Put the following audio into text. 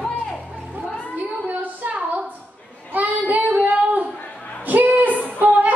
You will shout and they will kiss.